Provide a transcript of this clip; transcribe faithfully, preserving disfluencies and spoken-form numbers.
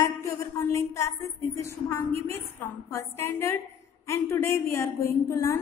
Back to our online classes. This is Shubhangi Miss from first standard, and today we are going to learn.